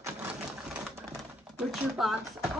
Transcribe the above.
Butcher box.